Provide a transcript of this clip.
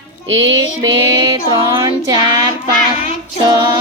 1, 2, 3, 4, 5, 6.